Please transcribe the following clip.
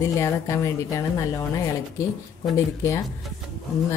ഇതില്ലാതാക്കാൻ വേണ്ടിയിട്ടാണ് നല്ലോണം ഇളക്കി കൊണ്ടിരിക്കുക.